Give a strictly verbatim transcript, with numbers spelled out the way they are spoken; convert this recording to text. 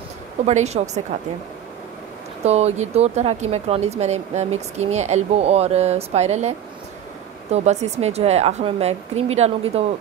तो बड़े ही शौक़ से खाते हैं। तो ये दो तरह की मैक्रोनीज़ मैंने मिक्स की हुई है, एल्बो और स्पाइरल है। तो बस इसमें जो है आखिर में मैं क्रीम भी डालूँगी तो।